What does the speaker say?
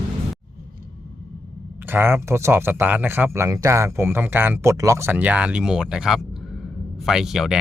ครับทดสอบสตาร์ทนะครับ หลังจากผมทำการปลดล็อกสัญญาณรีโมทนะครับ ไฟเขียวแดง